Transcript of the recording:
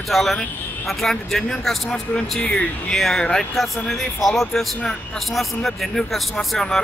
చాలని. అట్లాంటి genuine customers గురించి ఈ రైట్ కార్స్ అనేది ఫాలో చేస్తున్న కస్టమర్స్ అందరు జెన్యున్ కస్టమర్సే ఉన్నారు.